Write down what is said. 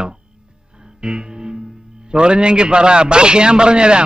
ചൊറിഞ്ഞെങ്കി പറ, ബാക്കി ഞാൻ പറഞ്ഞുതരാം.